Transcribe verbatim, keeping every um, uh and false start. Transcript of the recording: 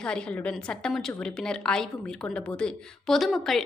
அதிகாரிகளுடன் சட்டமன்ற உறுப்பினர் ஆய்வு மேற்கொண்டபோது பொதுமக்கள்.